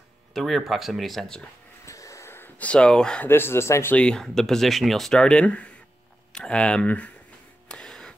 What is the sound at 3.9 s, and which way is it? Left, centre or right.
Speech, centre.